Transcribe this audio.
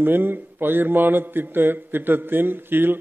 மின் பகிர்மான திட்டத்தின் கீழ்.